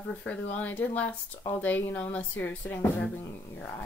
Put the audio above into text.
Fairly well, and it did last all day, you know, unless you're sitting there rubbing your